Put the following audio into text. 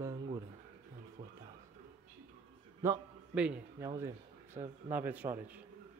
În gură, îl fut. No, bine, ne auzim. Să n-aveți șoareci.